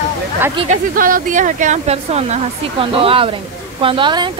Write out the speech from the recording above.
Aquí casi todos los días se quedan personas así cuando abren. Cuando abren.